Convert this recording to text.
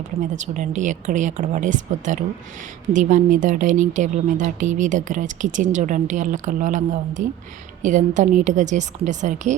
మీద చూడండి, ఎక్కడ ఎక్కడ పడేసిపోతారు. దివాన్ మీద, డైనింగ్ టేబుల్ మీద, టీవీ దగ్గర, కిచెన్ చూడండి అల్లకల్లోలంగా ఉంది. ఇదంతా నీట్గా చేసుకునేసరికి.